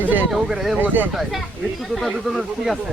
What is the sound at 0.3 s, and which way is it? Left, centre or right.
Speech, centre.